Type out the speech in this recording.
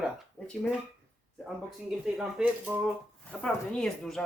Lecimy z unboxingiem tej lampy, bo naprawdę nie jest duża.